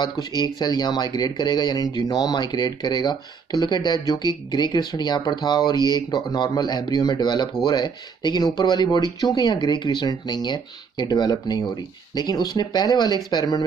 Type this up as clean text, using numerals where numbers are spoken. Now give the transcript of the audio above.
कुछ एक सेल यहाँ माइग्रेट करेगा, यानी जीनोम माइग्रेट करेगा। तो look at that, जो कि ग्रे क्रिसेंट यहाँ पर था और ये एक नॉर्मल एम्ब्रियो में डेवलप हो रहा है, लेकिन ऊपर वाली बॉडी चूंकि यहाँ ग्रे क्रिसेंट नहीं है, ये डेवलप नहीं हो रही। लेकिन उसने पहले वाले एक्सपेरिमेंट में।